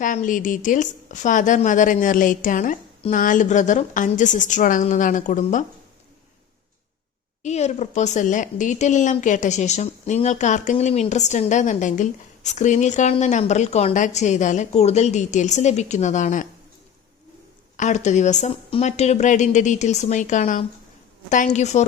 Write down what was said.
Family details: father, mother എന്നിവർ ലേറ്റാണ്. നാല് ബ്രദറും അഞ്ച് സിസ്റ്ററും അടങ്ങുന്നതാണ് കുടുംബം. ഈ ഒരു പ്രപ്പോസലിലെ ഡീറ്റെയിൽ എല്ലാം കേട്ട ശേഷം നിങ്ങൾക്ക് ആർക്കെങ്കിലും ഇൻട്രസ്റ്റ് ഉണ്ടെന്നുണ്ടെങ്കിൽ സ്ക്രീനിൽ കാണുന്ന നമ്പറിൽ കോൺടാക്ട് ചെയ്താൽ കൂടുതൽ ഡീറ്റെയിൽസ് ലഭിക്കുന്നതാണ്. അടുത്ത ദിവസം മറ്റൊരു ബ്രൈഡിന്റെ ഡീറ്റെയിൽസുമായി കാണാം. Thank you for.